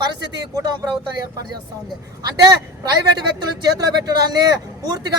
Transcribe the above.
పరిస్థితి కూటమి ప్రభుత్వం ఏర్పాటు చేస్తూ ఉంది. అంటే ప్రైవేటు వ్యక్తులకు చేతిలో పెట్టడాన్ని పూర్తిగా.